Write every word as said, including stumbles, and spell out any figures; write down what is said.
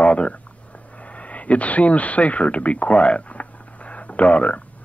Father. It seems safer to be quiet. Daughter.